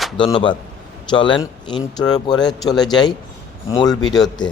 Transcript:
ধন্যবাদ। চলেন ইন্ট্রোর পরে চলে যাই মূল ভিডিওতে।